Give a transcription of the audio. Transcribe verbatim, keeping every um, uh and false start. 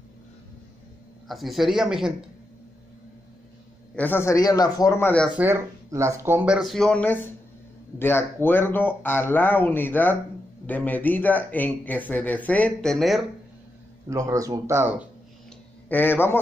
Así sería, mi gente. Esa sería la forma de hacer las conversiones de acuerdo a la unidad de medida en que se desee tener los resultados. Eh, vamos.